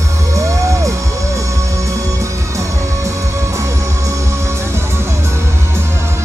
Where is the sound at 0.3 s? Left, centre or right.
Right.